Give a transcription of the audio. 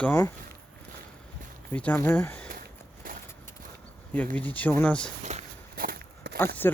Witamy. Jak widzicie, u nas akcja.